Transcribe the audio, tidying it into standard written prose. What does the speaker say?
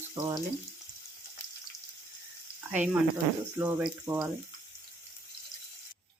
చేసుకోవాలి. హై మంట స్లో పెట్టుకోవాలి.